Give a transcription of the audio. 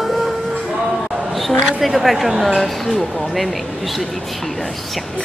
说到这个 backdrop 呢，是我跟我妹妹就是一起的想。